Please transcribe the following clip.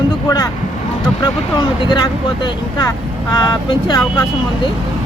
ముందు కూడా ప్రభుత్వం దిగిరాకపోతే ఇంకా పెంచే అవకాశం ఉంది.